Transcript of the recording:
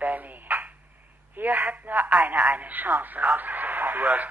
Benny, hier hat nur einer eine Chance rauszukommen. Du hast